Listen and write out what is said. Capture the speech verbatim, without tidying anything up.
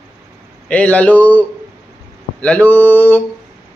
ए Lalu, Lalu.